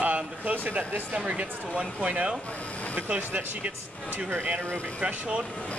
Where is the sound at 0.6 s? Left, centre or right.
Right.